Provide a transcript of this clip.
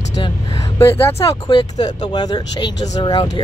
But that's how quick the weather changes around here.